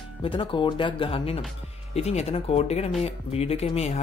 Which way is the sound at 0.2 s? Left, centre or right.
Centre.